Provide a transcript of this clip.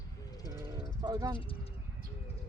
빨간.